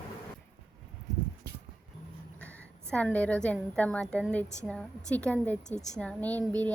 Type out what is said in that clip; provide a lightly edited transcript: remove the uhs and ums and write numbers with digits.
Sunday రోజు ఎంత mutton తెచ్చినా, చికెన్ తెచ్చి ఇచ్చినా, నేను బిర్యానీ.